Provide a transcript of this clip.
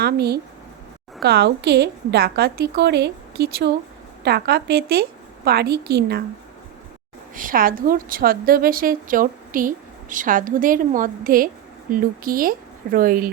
আমি কাউকে ডাকাতি করে কিছু টাকা পেতে পারি কি না। সাধুর ছদ্মবেশে চোরটি সাধুদের মধ্যে লুকিয়ে রইল।